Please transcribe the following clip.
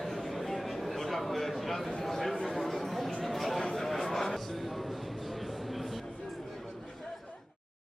Hocam.